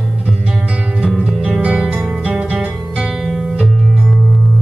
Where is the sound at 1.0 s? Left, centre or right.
Right.